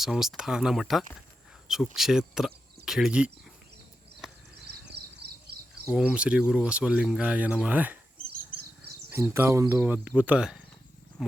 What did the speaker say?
ಸಂಸ್ಥಾನ ಮಠ, ಸುಕ್ಷೇತ್ರ ಖಿಳಗಿ. ಓಂ ಶ್ರೀ ಗುರು ಬಸವಲಿಂಗಾಯ ನಮಃ. ಇಂಥ ಒಂದು ಅದ್ಭುತ.